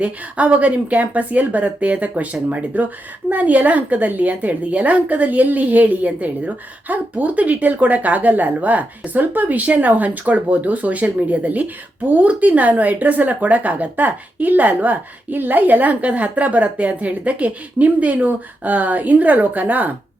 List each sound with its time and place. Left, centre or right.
0.0 s a woman's voice: right